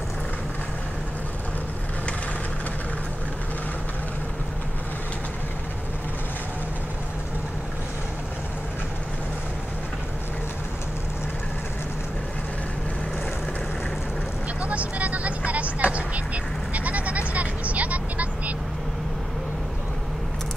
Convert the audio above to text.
横越村の恥さらしさん初見です。なかなかナチュラルに仕上がってますね。